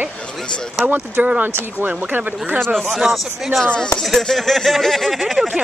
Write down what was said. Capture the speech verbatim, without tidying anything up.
I want the dirt on T. Gwen. What kind of a, what kind of a flop? No. No, this is a video camera.